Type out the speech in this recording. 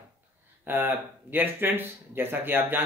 dear students, जैसा कि आप जानते